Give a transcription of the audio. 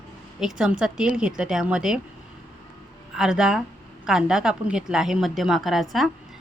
एक चमचा तेल घेतलं, त्यामध्ये अर्धा कांदा कापून घेतला आहे मध्यम आकाराचा.